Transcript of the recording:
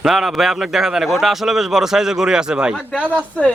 না না ভাই, আপনাকে দেখা যায় না, গোটা আসলে বেশ বড় সাইজের গরু আছে ভাই। দেখা যাচ্ছে।